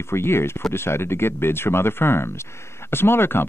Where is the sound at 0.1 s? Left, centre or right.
Left.